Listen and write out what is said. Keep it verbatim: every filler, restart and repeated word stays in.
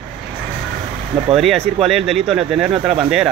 ¿Nos podría decir cuál es el delito de tener nuestra bandera?